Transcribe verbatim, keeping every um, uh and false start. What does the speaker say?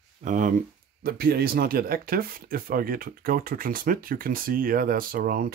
Um, the P A is not yet active. If I get to go to transmit, you can see, yeah, there's around